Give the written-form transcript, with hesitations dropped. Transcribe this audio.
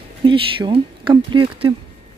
Еще комплекты.